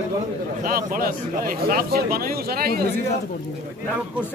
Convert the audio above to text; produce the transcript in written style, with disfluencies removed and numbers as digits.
ना बड़ा हिसाब से बनाइयो जरा ये।